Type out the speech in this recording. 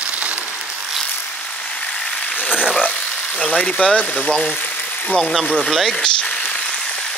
We have a ladybird with the wrong number of legs.